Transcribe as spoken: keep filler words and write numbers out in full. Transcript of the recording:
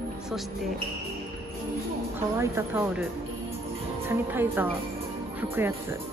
そして乾いたタオル、サニタイザー、拭くやつ。